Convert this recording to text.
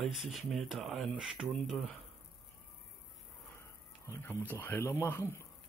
30 Meter eine Stunde. Dann kann man es auch heller machen.